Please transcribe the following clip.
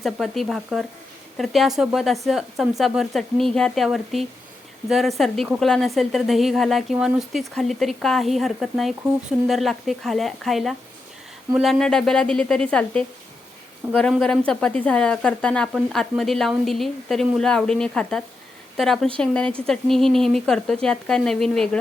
चपाती, भाकर, तर त्यासोबत असं चमचाभर चटणी घ्या. त्यावरती जर सर्दी खोकला नसेल तर दही घाला किंवा नुसतीच खाल्ली तरी काही हरकत नाही. खूप सुंदर लागते खायला. मुलांना डब्याला दिली तरी चालते. गरम गरम चपाती करताना आपण आतमध्ये लावून दिली तरी मुलं आवडीने खातात. तर आपण शेंगदाण्याची चटणी ही नेहमी करतोच, यात काय नवीन वेगळं.